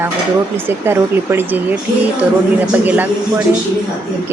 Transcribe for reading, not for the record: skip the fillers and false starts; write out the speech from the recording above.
તો રોટલી શેકતા રોટલી પડી જાય હેઠી, તો રોટલીને પગે લાગવું પડે. કેમ કે.